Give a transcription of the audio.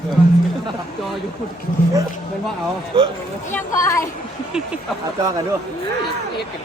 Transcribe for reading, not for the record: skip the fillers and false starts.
จออยู่ เป็นว่าเอา ยังไง เอาจอกันด้วย